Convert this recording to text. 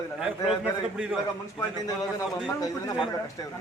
Close ಮಾಡ್ಸೋದು ಬಿಡಿ ಇದು. ಇವಾಗ ಮುನ್ಸಿಪಾಲಿಟಿಯಿಂದ ಇವಾಗ ನಾವು ಮತ್ತೆ ಇದನ್ನ ಮಾಡ್ಬೇಕಷ್ಟೇ.